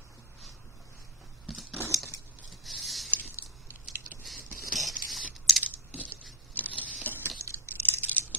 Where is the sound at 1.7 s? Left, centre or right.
Right.